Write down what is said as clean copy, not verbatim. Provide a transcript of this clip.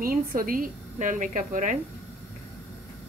மீன் சொதி நான் வைக்க போகிறேன்.